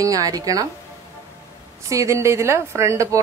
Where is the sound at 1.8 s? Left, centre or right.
Right.